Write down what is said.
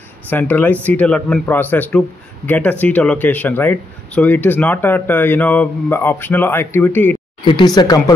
Centralized seat allotment process to get a seat allocation, right? So it is not a optional activity. It is a compulsory.